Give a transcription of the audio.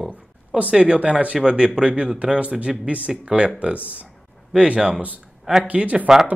Ou seria a alternativa D, proibido o trânsito de bicicletas? Vejamos, aqui de fato